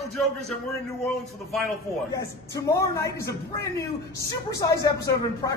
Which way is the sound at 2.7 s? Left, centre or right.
Centre.